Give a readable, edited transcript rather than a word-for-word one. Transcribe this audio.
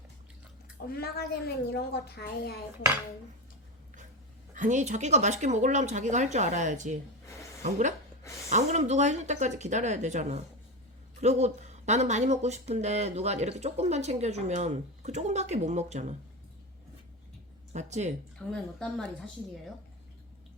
엄마가 되면 이런 거 다 해야 해, 소라임. 아니, 자기가 맛있게 먹으려면 자기가 할 줄 알아야지. 안 그래? 안 그러면 누가 해줄 때까지 기다려야 되잖아. 그리고 나는 많이 먹고 싶은데 누가 이렇게 조금만 챙겨주면 그 조금밖에 못 먹잖아. 맞지? 당면 넣었단 말이 사실이에요?